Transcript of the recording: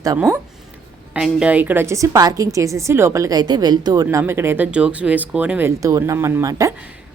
And ఇక్కడ వచ్చేసి parking చేసేసి లోపలికి అయితే వెళ్తూ ఉన్నాము. ఇక్కడ ఏదో జోక్స్ వేసుకొని వెళ్తూ ఉన్నాం అనమాట.